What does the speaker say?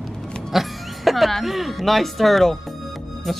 Hold on. Nice turtle. Let's